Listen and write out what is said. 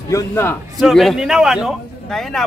Yonna. So benina wano naye.